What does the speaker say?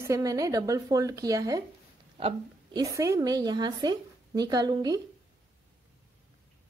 इसे मैंने double fold किया है। अब इसे मैं यहाँ से निकालूंगी।